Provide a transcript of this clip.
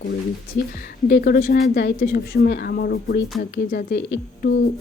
করে দিচ্ছি। ডেকোরেশনের দায়িত্ব সবসময় আমার ওপরেই থাকে, যাতে একটু।